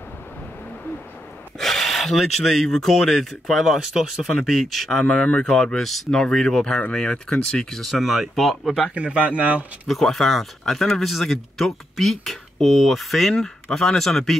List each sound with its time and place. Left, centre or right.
1.6 s speech: centre
3.6 s speech: centre
5.8 s speech: centre
6.0 s speech: centre
7.9 s speech: centre
8.9 s a man's voice: right
9.8 s speech: centre